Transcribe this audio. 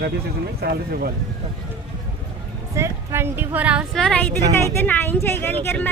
Rabi season మీద salaries ఇవ్వాలి. Sir, 24 అవర్స్లో రైతులకైతే న్యాయం చేయగలిగారు.